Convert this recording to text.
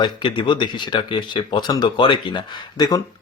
ওয়াইফকে দিব, দেখি সেটাকে সে পছন্দ করে কিনা। দেখুন।